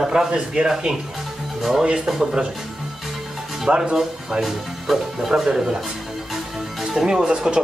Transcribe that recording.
Naprawdę zbiera pięknie. No, jestem pod wrażeniem. Bardzo fajny produkt, naprawdę rewelacja. Jestem miło zaskoczony.